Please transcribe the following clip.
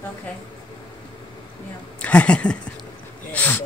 Okay. Yeah.